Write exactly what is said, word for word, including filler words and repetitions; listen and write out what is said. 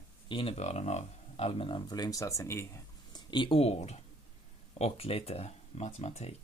Innebörden av allmänna volymsatsen i, i ord och lite matematik.